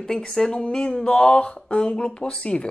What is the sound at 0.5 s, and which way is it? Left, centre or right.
A man's voice, left.